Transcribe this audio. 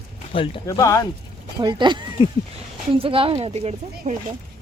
फलटण. फलटण. तुमचं गाव आहे ना तिकडचं फलटण?